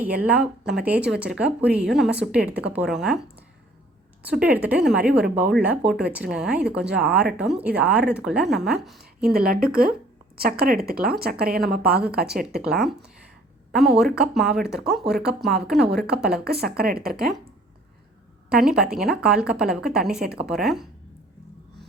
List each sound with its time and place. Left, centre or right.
0.0 s a woman's voice: centre
9.3 s speech: right
12.5 s a woman's voice: centre
16.4 s speech: right
17.2 s a woman's voice: centre
18.4 s a woman's voice: centre